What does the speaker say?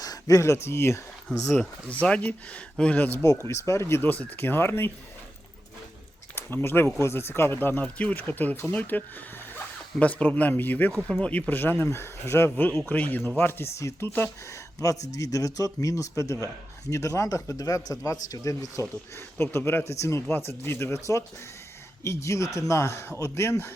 Вигляд її ззаді, вигляд збоку і спереді досить таки гарний. А можливо, когось зацікавить дана автівочка, телефонуйте. Без проблем її викупимо і приженемо вже в Україну. Вартість її тут 22 900 мінус ПДВ. В Нідерландах ПДВ це 21%. Тобто берете ціну 22 900 і ділите на 1.